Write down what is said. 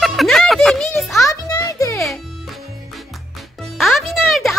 Nerede Melis? Abi nerede? Abi nerede?